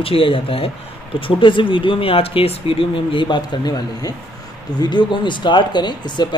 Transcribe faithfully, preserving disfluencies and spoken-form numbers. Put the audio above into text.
पूछ लिया जाता है। तो छोटे से वीडियो में, आज के इस वीडियो में हम यही बात करने वाले हैं। तो वीडियो को हम स्टार्ट करें इससे पहले।